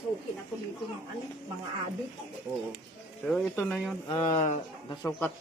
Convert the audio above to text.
Okay na ko dito ng ano, mga adik. Oo. So ito na yun, nasukat.